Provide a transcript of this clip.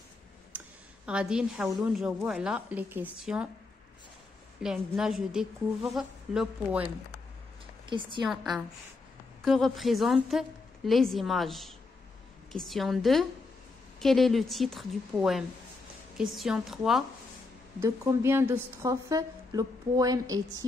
غادي نحاولوا نجاوبوا على les questions اللي عندنا. Je découvre le poème. Question 1. Que représentent les images? Question 2. Quel est le titre du poème? Question 3. De combien de strophes le poème est-il?